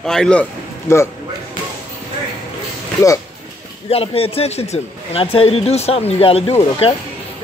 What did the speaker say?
All right, look. You got to pay attention to me. When I tell you to do something, you got to do it, okay?